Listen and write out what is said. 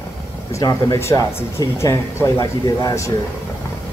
He's going to have to make shots. He can't play like he did last year.